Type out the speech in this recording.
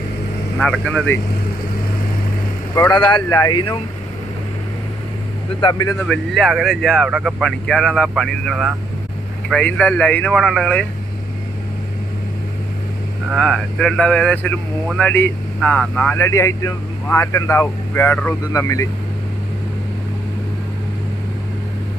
നടക്കുന്നത്. ഇപ്പോൾ ഇവിടെ അതാ ലൈനും ഇതും തമ്മിലൊന്നും വലിയ അകലമില്ല. അവിടെയൊക്കെ പണിക്കാരതാ പണിയെടുക്കണതാ. ട്രെയിനിന്റെ ലൈന് പോകണുണ്ടെങ്കിൽ എത്ര ഉണ്ടാവും? ഏകദേശം ഒരു 3 അടി 4 അടി ഹൈറ്റ് മാറ്റം ഉണ്ടാവും ഗേഡറും ഇതും തമ്മിൽ.